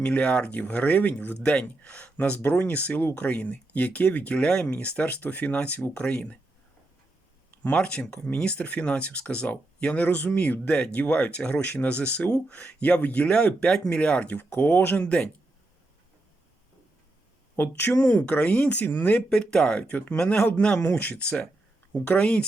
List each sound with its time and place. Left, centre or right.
0.0 s speech: left
7.6 s speech: left
14.6 s speech: left
14.8 s speech: left
17.6 s speech: left
19.3 s speech: centre
19.9 s speech: left